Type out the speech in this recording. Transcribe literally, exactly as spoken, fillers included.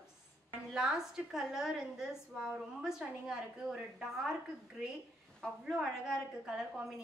And last colour in this, wow, ரொம்ப ஸ்டன்னிங்காக இருக்குது. ஒரு டார்க் கிரே, அவ்வளோ அழகாக இருக்குது கலர் காம்பினேஷன்.